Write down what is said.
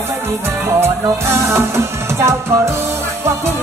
ไม่มีเงินขอน้องอาเจ้าก็รู้ว่าพี่